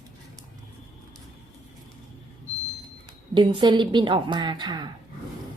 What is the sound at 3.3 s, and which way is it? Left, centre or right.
A woman's voice, centre.